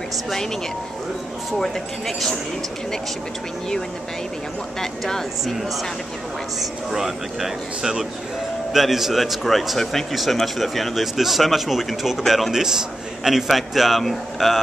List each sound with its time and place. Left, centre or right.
1.6 s speech: centre
4.7 s speech: centre
5.4 s speech: centre
6.9 s speech: centre